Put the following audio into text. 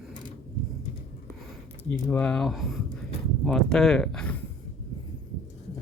อีวาล มอเตอร์